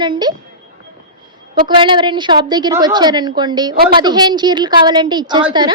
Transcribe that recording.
అండి. ఒకవేళ ఎవరైనా షాప్ దగ్గరికి వచ్చారనుకోండి, ఓ 15 చీరలు కావాలంటే ఇచ్చేస్తారా?